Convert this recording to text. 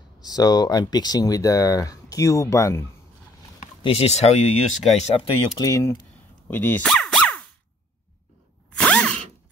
So I'm fixing with the Q-band. This is how you use, guys. After you clean with this.